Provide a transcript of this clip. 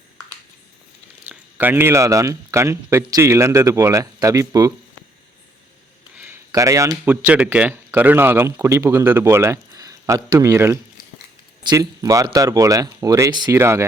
கண்ணிலாதான் கண் பெற்று இழந்தது போல தவிப்பு. கரையான் புற்றெடுக்க கருநாகம் குடிபுகுந்தது போல அத்துமீறல். அச்சில் வார்த்தாற்போல ஒரே சீராக.